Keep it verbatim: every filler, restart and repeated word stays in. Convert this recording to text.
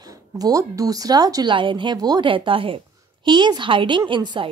वो दूसरा जो लायन है वो रहता है। He is hiding inside.